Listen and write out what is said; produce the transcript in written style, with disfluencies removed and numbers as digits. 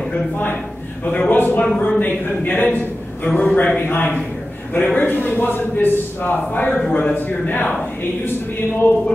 They couldn't find it. But there was one room they couldn't get into, the room right behind me here. But it originally wasn't this fire door that's here now. It used to be an old